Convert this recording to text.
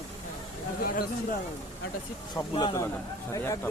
সবগুলোতে লাগান, একটা।